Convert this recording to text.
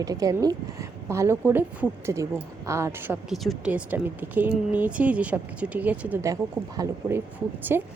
এটাকে আমি ভালো করে ফুটতে দেবো। আর সব কিছুর টেস্ট আমি দেখেই নিয়েছি যে সব কিছু ঠিক আছে। তো দেখো খুব ভালো করে ফুটছে।